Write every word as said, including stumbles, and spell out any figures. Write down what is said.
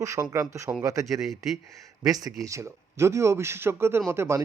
সংক্রান্ত সংঘাতের জেরে এটি ভেস্তে গিয়েছিল। যদিও বিশেষজ্ঞদের মতে বাণিজ্য।